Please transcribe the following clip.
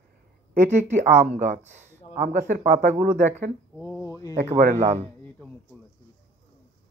এটি একটি আম গাছ। আম গাছের পাতাগুলো দেখেন একেবারে লাল।